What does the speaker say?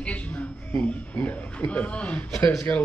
Kitchen though. No. I just gotta.